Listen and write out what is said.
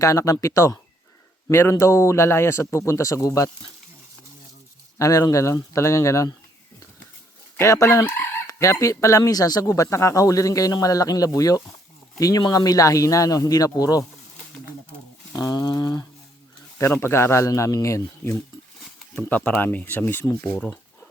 Kanak ng pito. Meron daw lalayas at pupunta sa gubat. Ah, meron ganon. Talagang ganon. Kaya pala minsan sa gubat nakakahuli rin kayo ng malalaking labuyo. Yun yung mga may lahi na, no? Hindi na puro. Hindi na puro. Ah, pero ang pag-aaralan namin ngayon, yung pagpaparami sa mismong puro.